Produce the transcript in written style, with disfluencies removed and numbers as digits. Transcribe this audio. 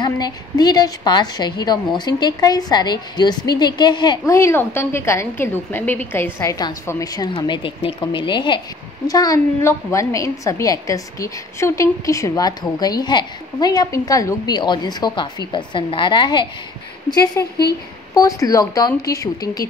हमने धीरज, पार्थ, शहीर और मोहसिन के कई सारे वीडियोस भी देखे हैं। वहीं लॉकडाउन के कारण के लुक में भी कई सारे ट्रांसफॉर्मेशन हमें देखने को मिले हैं, जहां अनलॉक 1 में इन सभी एक्टर्स की शूटिंग की शुरुआत हो गई है। वहीं अब इनका लुक भी ऑडियंस को काफ़ी पसंद आ रहा है। जैसे ही पोस्ट लॉकडाउन की शूटिंग की।